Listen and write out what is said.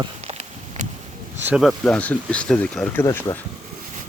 Sebeplensin istedik arkadaşlar.